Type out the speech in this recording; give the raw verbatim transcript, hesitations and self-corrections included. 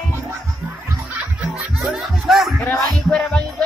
Rewangi gue, rewangi gue.